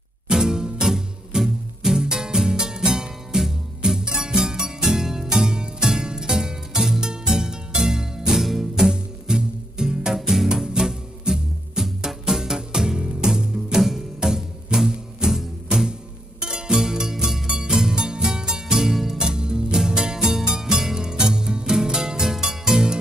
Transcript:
(no speech)